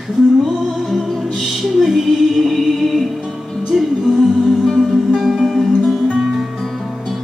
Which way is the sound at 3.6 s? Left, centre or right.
Centre.